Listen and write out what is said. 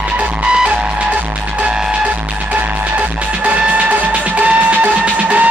(no speech)